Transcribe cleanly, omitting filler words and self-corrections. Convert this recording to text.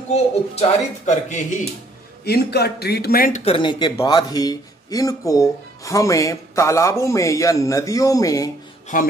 को उपचारित करके ही, इनका ट्रीटमेंट करने के बाद ही इनको हमें तालाबों में या नदियों में हमें।